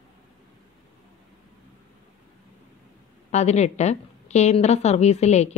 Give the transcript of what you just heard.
18. കേന്ദ്ര സർവീസിലേക്ക്.